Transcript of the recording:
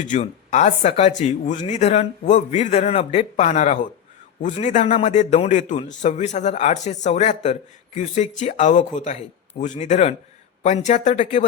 जून आज सकाळची उजनी धरण व वीर धरण अपडेट पाहणार आहोत. उजनी धरणामध्ये दौंड येथून 26,874 क्युसेकची आवक होत आहे. उजनी धरण 75%.